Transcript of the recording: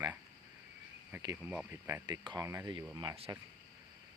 นะ เมื่อกี้ผมบอกผิดไปติดคลองน่าจะอยู่ประมาณสัก